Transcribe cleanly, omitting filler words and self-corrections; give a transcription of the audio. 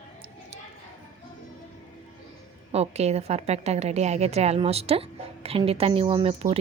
Okay, ಇದು ಪರ್ಫೆಕ್ಟಾಗಿ ready ಆಗೈತ್ರಿ ಆಲ್ಮೋಸ್ಟ್. ಖಂಡಿತ ನೀವು ಒಮ್ಮೆ ಪೂರಿ.